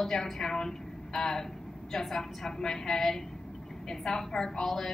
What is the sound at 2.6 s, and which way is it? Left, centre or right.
A woman's voice, centre.